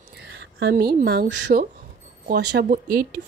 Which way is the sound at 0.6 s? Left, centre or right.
Right.